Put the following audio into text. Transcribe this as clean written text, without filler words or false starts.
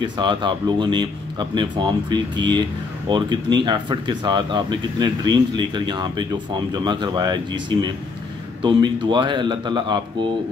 के साथ आप लोगों ने अपने फॉर्म फिल किए और कितनी एफर्ट के साथ आपने कितने ड्रीम्स लेकर यहाँ पे जो फॉर्म जमा करवाया है जीसी में। तो मेरी दुआ है अल्लाह ताला आपको।